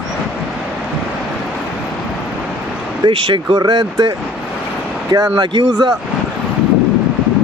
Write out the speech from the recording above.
Pesce in corrente, canna chiusa.